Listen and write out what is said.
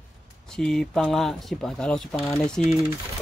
Si panganay, si.